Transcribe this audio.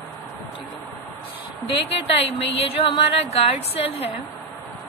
ठीक है। डे के टाइम में ये जो हमारा गार्ड सेल है।